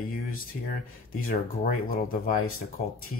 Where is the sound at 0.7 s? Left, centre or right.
Left.